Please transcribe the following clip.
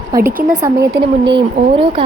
പഠിക്കുന്ന സമയത്തിന് മുന്നേയും ഓരോ